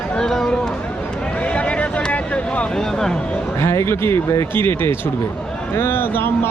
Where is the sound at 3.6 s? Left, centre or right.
Left.